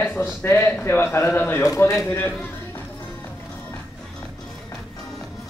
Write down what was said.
そして手は体の横で振る。